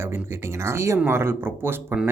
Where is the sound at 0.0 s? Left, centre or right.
Right.